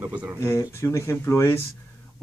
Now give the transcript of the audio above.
Si un ejemplo es